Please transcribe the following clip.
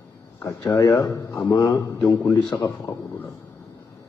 Ka caya, a ma denkundi saga faga olu la.